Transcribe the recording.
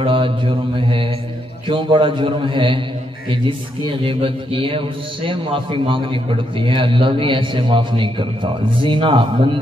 बड़ा जुर्म है। क्यों बड़ा जुर्म है? कि जिसकी ग़ीबत की है उससे माफ़ी मांगनी पड़ती है, अल्लाह भी ऐसे माफ़ नहीं करता। ज़िना बंदे।